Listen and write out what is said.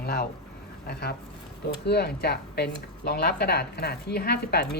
เรานะครับ ตัวเครื่องจะเป็นรองรับกระดาษขนาดที่ 58 มิล